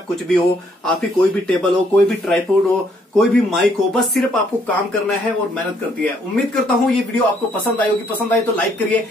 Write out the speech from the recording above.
कुछ भी हो, आपकी कोई भी टेबल हो, कोई भी ट्राइपॉड हो, कोई भी माइक हो, बस सिर्फ आपको काम करना है और मेहनत करती है। उम्मीद करता हूं ये वीडियो आपको पसंद आई होगी। पसंद आई तो लाइक करिए।